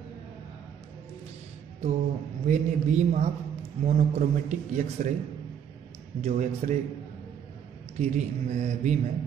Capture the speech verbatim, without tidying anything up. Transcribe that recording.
तो when a beam of monochromatic X-ray, जो x ray की बीम है।